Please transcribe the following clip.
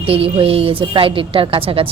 দেরি হয়ে গেছে, প্রায় 1:30টার কাছাকাছি।